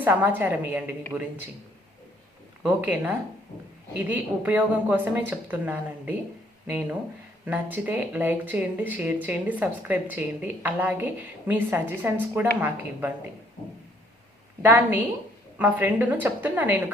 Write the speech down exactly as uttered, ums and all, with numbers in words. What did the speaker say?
సమాచారం ఇవ్వండి మీ గురించి, ఓకేనా? ఇది ఉపయోగం కోసమే చెప్తున్నానండి నేను. నచ్చితే లైక్ చేయండి, షేర్ చేయండి, సబ్స్క్రైబ్ చేయండి. అలాగే మీ సజెషన్స్ కూడా మాకు ఇవ్వండి. దాన్ని మా ఫ్రెండును చెప్తున్నా నేను.